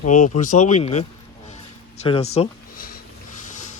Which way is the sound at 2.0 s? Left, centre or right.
Left.